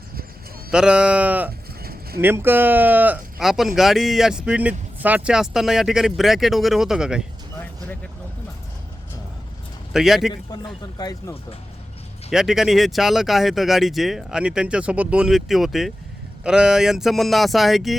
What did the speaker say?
तर नेमकं आपण गाडी या स्पीडने 60च्या असताना या ठिकाणी ब्रॅकेट वगैरे होतं का काही? तर या पण नव्हतं आणि काहीच नव्हतं. या ठिकाणी हे चालक आहेत गाडीचे आणि त्यांच्यासोबत दोन व्यक्ती होते. तर यांचं म्हणणं असं आहे की.